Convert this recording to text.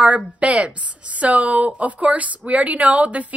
Our bibs. So of course we already know the